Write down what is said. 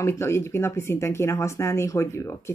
Amit egyébként napi szinten kéne használni, hogy